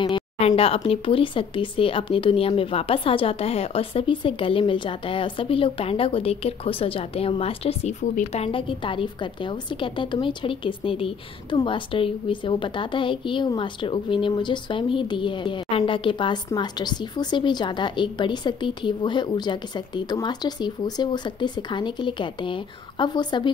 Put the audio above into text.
पैंडा अपनी पूरी शक्ति से अपनी दुनिया में वापस आ जाता है और सभी से गले मिल जाता है और सभी लोग पैंडा को देखकर खुश हो जाते हैं। और मास्टर सीफू भी पैंडा की तारीफ़ करते हैं और उसे कहते हैं तुम्हें छड़ी किसने दी? तो मास्टर उगवी से वो बताता है कि ये मास्टर उगवी ने मुझे स्वयं ही दी है। पैंडा के पास मास्टर सीफू से भी ज़्यादा एक बड़ी शक्ति थी, वो है ऊर्जा की शक्ति। तो मास्टर सीफू से वो शक्ति सिखाने के लिए कहते हैं। अब वो सभी